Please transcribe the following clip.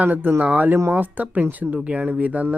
4 മാസത്തെ പെൻഷൻ തുകയാണ് വിതരണം.